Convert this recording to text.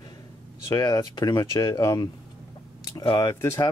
So yeah, that's pretty much it. If this happens.